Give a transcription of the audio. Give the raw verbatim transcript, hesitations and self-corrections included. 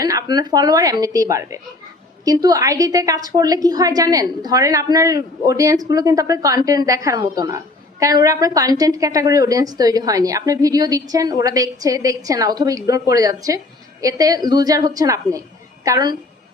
আপনার ফলোয়ার এমনিতেই বাড়বে। কিন্তু আইডিতে কাজ করলে কি হয় জানেন? ধরেন আপনার অডিয়েন্সগুলো কিন্তু আপনার কন্টেন্ট দেখার মতো না, কারণ ওরা আপনার content category audience তৈরি হয়নি। আপনি ভিডিও দিচ্ছেন, ওরা দেখছে, দেখছে না, অথবা ইগনোর করে যাচ্ছে। এতে লুজার হচ্ছেন আপনি, কারণ।